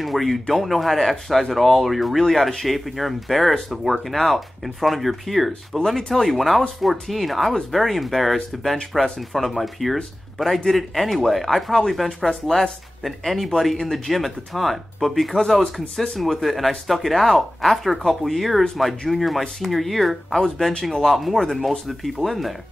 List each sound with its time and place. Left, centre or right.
0.0 s speech: centre
5.9 s speech: centre
12.3 s speech: centre
13.0 s speech: centre
20.3 s speech: centre
21.0 s speech: centre